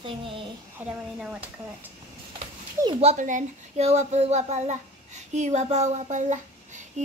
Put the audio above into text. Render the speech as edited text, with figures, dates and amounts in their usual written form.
Thingy. I don't really know what to call it. You wobbling, you wobble wobble, you wobble wobble.